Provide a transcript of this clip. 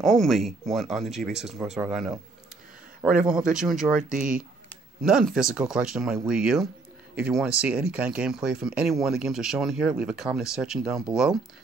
Only one on the GBA system, as far as I know. Alright, everyone, hope that you enjoyed the non-physical collection of my Wii U. If you want to see any kind of gameplay from any one of the games that are shown here, leave a comment section down below.